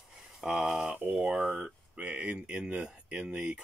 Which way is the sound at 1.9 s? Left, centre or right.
Right.